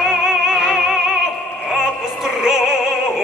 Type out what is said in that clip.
Апостроф.